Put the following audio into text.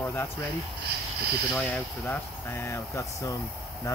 That's ready, so keep an eye out for that. I've got some